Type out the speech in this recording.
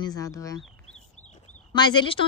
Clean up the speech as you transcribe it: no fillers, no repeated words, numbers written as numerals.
É. Mas eles estão